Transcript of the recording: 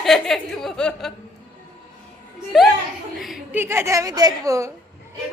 দেখবো। ঠিক আছে, আমি দেখবো।